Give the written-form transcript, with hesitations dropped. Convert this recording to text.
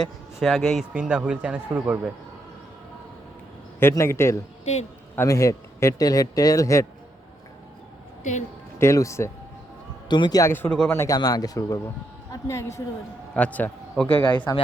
সে আগে spin the wheel challenge শুরু করবে। হেড নাকি টেল? টেল। আমি head. Head tail head tail head. Tail. Tail উঠছে। তুমি কি আগে শুরু করবে নাকি আমি আগে শুরু করবো? আপনি আগে শুরু করেন। আচ্ছা, ওকে গাইস, আমি।